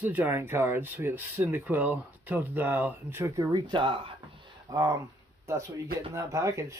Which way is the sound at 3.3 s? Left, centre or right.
Right.